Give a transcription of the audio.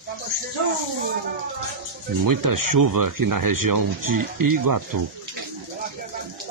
Muita chuva aqui na região de Iguatu.